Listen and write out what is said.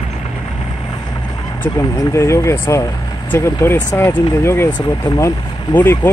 지금 현재 여기서 지금 돌이 쌓아진 데 여기에서부터는 물이.